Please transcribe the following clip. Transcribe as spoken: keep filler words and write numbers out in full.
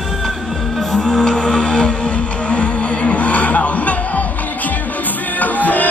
I'll make you feel.